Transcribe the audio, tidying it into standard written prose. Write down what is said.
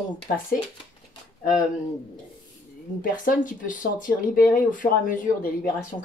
Passées. Une personne qui peut se sentir libérée au fur et à mesure des libérations.